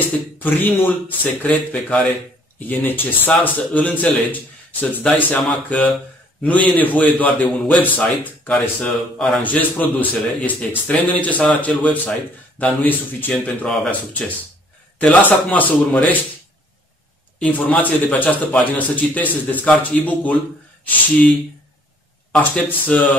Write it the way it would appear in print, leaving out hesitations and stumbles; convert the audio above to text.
Este primul secret pe care e necesar să îl înțelegi, să-ți dai seama că nu e nevoie doar de un website care să aranjezi produsele, este extrem de necesar acel website, dar nu e suficient pentru a avea succes. Te las acum să urmărești informațiile de pe această pagină, să citești, să-ți descarci e-book-ul și aștept să